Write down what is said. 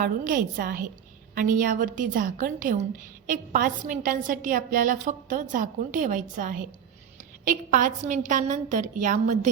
काढून घ्यायचा आहे आणि यावरती झाकण ठेवून एक 5 मिनिटांसाठी आपल्याला फक्त झाकून ठेवायचं आहे. एक 5 मिनिटांनंतर यामध्ये.